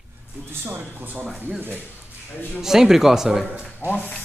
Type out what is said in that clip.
Puta, isso é hora de coçar o nariz, velho? Sempre coça, velho. Nossa.